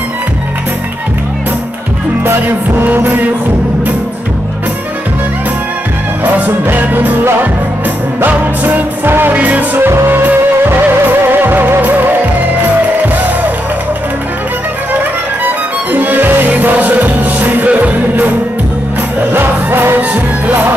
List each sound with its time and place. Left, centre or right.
2.2 s music: right
6.2 s music: right
9.8 s music: right
15.4 s music: right
19.3 s music: right
20.0 s music: right